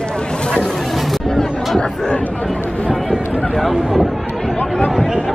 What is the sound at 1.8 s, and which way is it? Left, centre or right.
Speech, left.